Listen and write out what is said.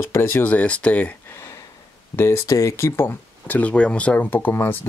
Los precios de este equipo. Se los voy a mostrar un poco más.